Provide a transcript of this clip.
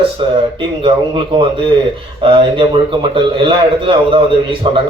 டீம்ங்க அவங்களுக்கும் வந்து இந்தியா முழுக்க மட்டும் எல்லா இடத்துலையும் அவங்க தான் வந்து ரிலீஸ் பண்ணுறாங்க.